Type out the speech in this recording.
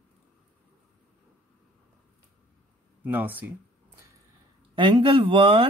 Now see, angle 1